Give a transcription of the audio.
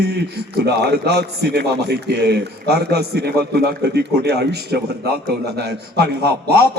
तुला अर्धाच सिनेमा माहिती आहे, अर्धा सिनेमा तुला कधी कोणी आयुष्यभर दाखवला नाही. आणि हा बाप.